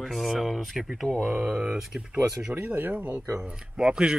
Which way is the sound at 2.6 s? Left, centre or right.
Right.